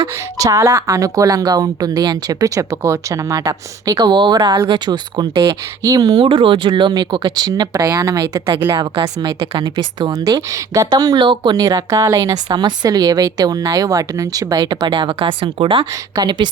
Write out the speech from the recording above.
చాలా అనుకూలంగా ఉంటుంది అని చెప్పి చెప్పుకోవచ్చు అనమాట. ఇక ఓవరాల్గా చూసుకుంటే ఈ 3 రోజుల్లో మీకు ఒక చిన్న ప్రయాణం అయితే తగిలే అవకాశం అయితే కనిపిస్తూ ఉంది. గతంలో కొన్ని రకాలైన సమస్యలు ఏవైతే ఉన్నాయో వాటి నుంచి బయటపడే అవకాశం కూడా కనిపిస్తుంది.